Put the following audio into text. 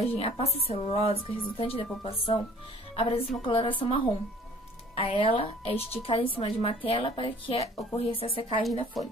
A pasta celulósica resultante da polpação apresenta uma coloração marrom. A ela é esticada em cima de uma tela para que ocorresse a secagem da folha.